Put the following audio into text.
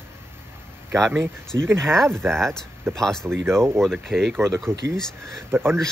Got me? So you can have that, the pastelito or the cake or the cookies, but